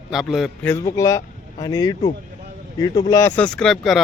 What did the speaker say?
आपलं फेसबुकला आणि यूट्यूबला सबस्क्राईब करा.